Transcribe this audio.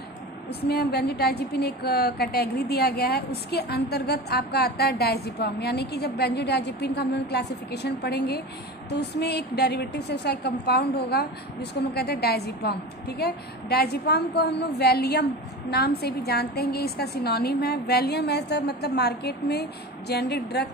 उसमें हम बेंजोडाइजेपिन एक कैटेगरी दिया गया है, उसके अंतर्गत आपका आता है डायजेपाम। यानी कि जब बेंजोडाइजेपिन का हम लोग क्लासिफिकेशन पढ़ेंगे तो उसमें एक डेरिवेटिव से उसका एक कंपाउंड होगा जिसको हम लोग कहते हैं डायजेपाम। ठीक है, डायजेपाम को हम लोग वैलियम नाम से भी जानते हैं, ये इसका सिनोनिम है। वैलियम ऐसा मतलब मार्केट में जेनरिक ड्रग।